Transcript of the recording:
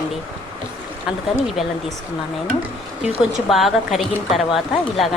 అందుకని ఈ బెల్లం తీసుకున్నాను నేను. ఇవి కొంచెం బాగా కరిగిన తర్వాత ఇలాగ.